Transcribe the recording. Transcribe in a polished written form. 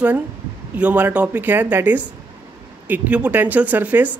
One जो हमारा topic है that is equipotential surface.